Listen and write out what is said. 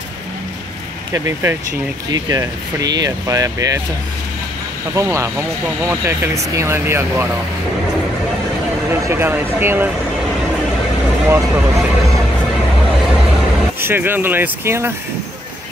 Que é bem pertinho aqui, que é fria, praia aberta. Mas vamos lá, vamos até aquela esquina ali agora, ó. Quando a gente chegar na esquina, eu mostro pra vocês. Chegando na esquina,